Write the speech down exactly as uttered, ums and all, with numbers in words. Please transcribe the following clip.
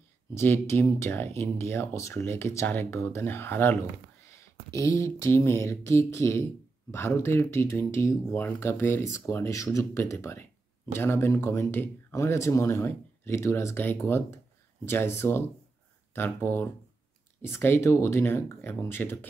যে টিমটা ইন্ডিয়া অস্ট্রেলিয়াকে চার এক ব্যবধানে হারালো, এই টিমের কে কে ভারতের T twenty world কাপের স্কোয়াডে সুযোগ পেতে পারে জানাবেন কমেন্টে। আমার কাছে মনে হয় ঋতুরাজ গায়কোয়াদ, জয়সওয়াল, তারপর স্কাই তো অধিনায়ক এবং সে তো।